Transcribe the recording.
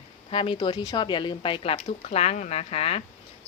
ถ้ามีตัวที่ชอบอย่าลืมไปกลับทุกครั้งนะคะ